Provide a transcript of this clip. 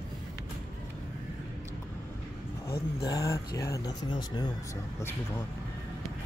Other than that, yeah, nothing else new. So let's move on.